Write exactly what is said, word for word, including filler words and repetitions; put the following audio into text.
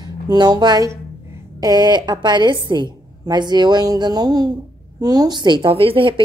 Não vai, é, aparecer. Mas eu ainda não, não sei. Talvez, de repente,